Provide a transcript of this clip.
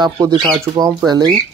आपको दिखा चुका हूँ पहले ही।